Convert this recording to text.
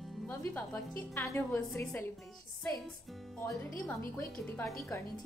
Mummy papa की anniversary celebration. Since already mummy को एक किटी पार्टी करनी थी।